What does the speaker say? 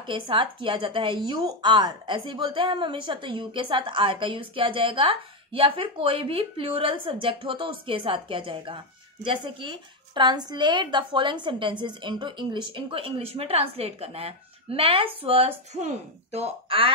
के साथ किया जाता है। You are ऐसे ही बोलते हैं हम हमेशा, तो यू के साथ आर का यूज किया जाएगा, या फिर कोई भी प्लूरल सब्जेक्ट हो तो उसके साथ किया जाएगा। जैसे कि translate the following sentences into English, इनको इंग्लिश में ट्रांसलेट करना है। मैं स्वस्थ हूं तो